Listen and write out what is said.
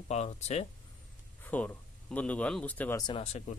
পাওয়ার হচ্ছে 4। বন্ধুগণ, বুঝতে পারছেন আশা করি।